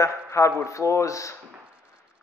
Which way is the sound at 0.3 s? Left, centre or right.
Left.